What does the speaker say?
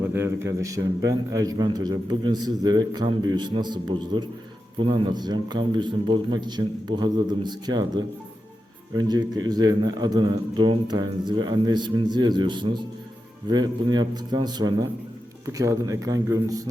Değerli kardeşlerim, ben Ercüment Hoca. Bugün sizlere kan büyüsü nasıl bozulur bunu anlatacağım. Kan büyüsünü bozmak için bu hazırladığımız kağıdı öncelikle üzerine adını, doğum tarihinizi ve anne isminizi yazıyorsunuz. Ve bunu yaptıktan sonra bu kağıdın ekran görüntüsünü